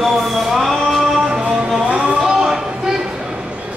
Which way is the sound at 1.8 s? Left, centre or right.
Right.